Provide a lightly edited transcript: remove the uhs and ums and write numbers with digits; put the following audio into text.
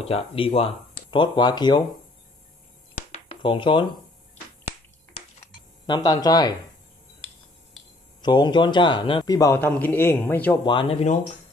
จะดีกว่า รสฝาเขียว 2 ช้อน น้ำตาลทราย 2 ช้อนชานะพี่บ่าวทำกินเองไม่ชอบหวานนะพี่น้อง